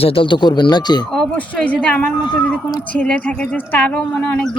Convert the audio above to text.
চায় তাহলে তো করবেন নাকি? অবশ্যই, যদি আমার মতো যদি কোনো ছেলে থাকে যে তারও মনে অনেক।